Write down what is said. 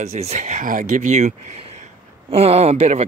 Is give you a bit of a